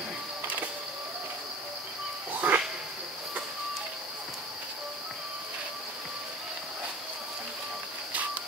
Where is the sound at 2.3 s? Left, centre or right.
Centre.